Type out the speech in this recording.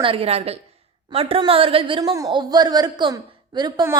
உணர்கிறார்கள் மற்றும் அவர்கள் விரும்பும் ஒவ்வொருவருக்கும் விருப்பமான.